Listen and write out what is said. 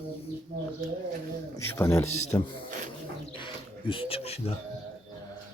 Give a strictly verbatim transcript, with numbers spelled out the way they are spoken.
üç panel sistem. Üst çıkışı da.